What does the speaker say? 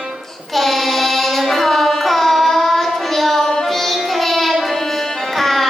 Ten kokot mioł pikne pōrka,